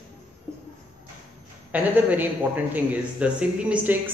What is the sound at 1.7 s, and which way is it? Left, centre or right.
Speech, centre.